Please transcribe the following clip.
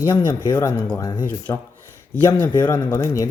2학년 배열하는 거 안 해줬죠? 2학년 배열하는 거는 얘.